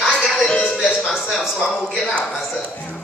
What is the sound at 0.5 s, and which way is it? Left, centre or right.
Music, left.